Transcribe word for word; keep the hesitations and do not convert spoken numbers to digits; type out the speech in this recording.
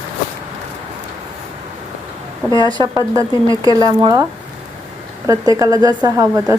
तर हे अशा पद्धतीने केल्यामुळं प्रत्येकाला जसं हवं तसं.